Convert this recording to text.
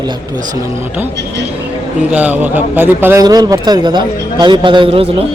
లాక్టివేషన్ అనమాట. ఇంకా ఒక 10-15 రోజులు పడుతుంది కదా, 10-15 రోజులు.